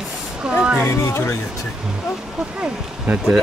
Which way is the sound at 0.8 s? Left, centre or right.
Left.